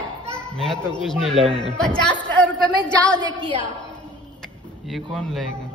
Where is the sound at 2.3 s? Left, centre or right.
Centre.